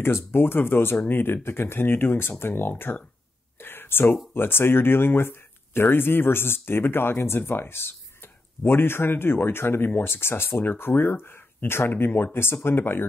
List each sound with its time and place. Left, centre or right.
0.0 s speech: left